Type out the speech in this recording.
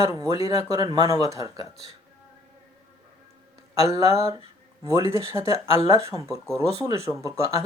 ওলিরা করেন মানবতার কাজ। আল্লাহর ওলিদের সাথে আল্লাহর সম্পর্ক, রসুলের সম্পর্ক।